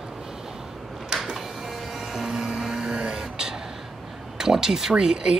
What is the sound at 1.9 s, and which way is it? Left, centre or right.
Music, centre.